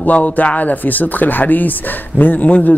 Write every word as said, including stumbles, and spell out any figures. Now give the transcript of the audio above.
الله تعالى في صدق الحديث منذ.